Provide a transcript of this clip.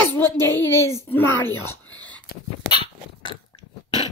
Guess what day it is, Mario?